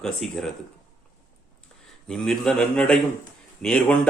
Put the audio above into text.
கசிகிறது. நிமிர்ந்த நன்னடையும் நேர்கொண்ட.